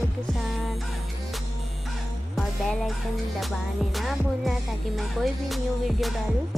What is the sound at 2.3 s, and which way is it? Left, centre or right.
Music, centre.